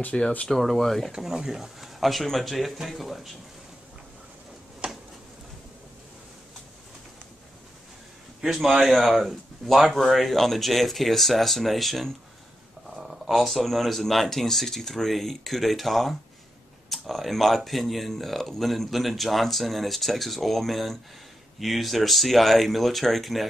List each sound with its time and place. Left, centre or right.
0.1 s speech: centre
0.5 s speech: centre
1.1 s speech: centre
4.8 s a sound: centre
8.4 s a man's voice: centre